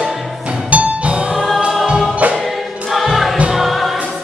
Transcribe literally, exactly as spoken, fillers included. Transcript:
Open my eyes.